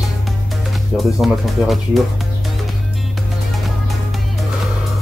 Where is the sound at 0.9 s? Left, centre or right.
Centre.